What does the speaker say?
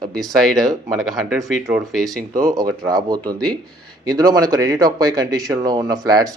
Beside మనకు 100 feet road ఫేసింగ్తో ఒకటి రాబోతుంది. ఇందులో మనకు ready to occupy కండిషన్లో ఉన్న ఫ్లాట్స్.